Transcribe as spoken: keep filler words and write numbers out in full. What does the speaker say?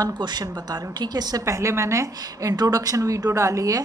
Question बता रही हूँ, ठीक है। इससे पहले मैंने इंट्रोडक्शन वीडियो डाली है।